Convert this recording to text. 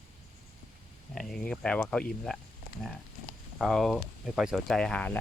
อย่างนี้ก็แปลว่าเขาอิ่มแล้วนะ เขาไม่ค่อยสนใจอาหารแล้ว